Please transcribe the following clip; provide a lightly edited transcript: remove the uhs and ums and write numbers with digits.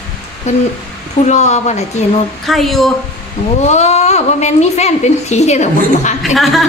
เพิ่นผู้รอบ่ล่ะเจนุช ใครอยู่ โอ้บ่แม่นมีแฟนเป็นผีเหรอบ่ว่า